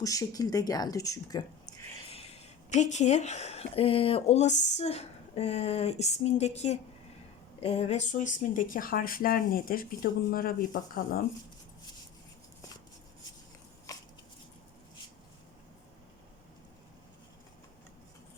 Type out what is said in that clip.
Bu şekilde geldi çünkü. Peki olası ismindeki ve soy ismindeki harfler nedir? Bir de bunlara bir bakalım.